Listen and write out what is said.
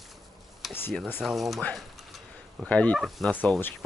Сено, солома. Выходи ты на солнышке.